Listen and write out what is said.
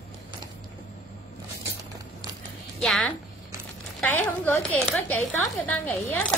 Dạ. Tại em không gửi kịp á chị, Tết người ta nghỉ á.